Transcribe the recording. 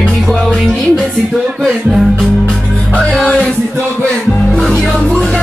Mimi kwa wengine sitokwenda, oya oya sitokwenda. Iyo mvuga.